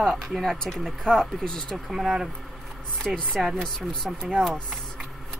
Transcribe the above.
You're not taking the cup because you're still coming out of state of sadness from something else.